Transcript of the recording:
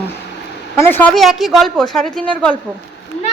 মানে সবই একই গল্প, 3.5-এর গল্প। না।